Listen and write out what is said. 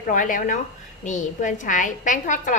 ร้อยแล้วเนาะนี่เพื่อนใช้แป้งทอดกรอบ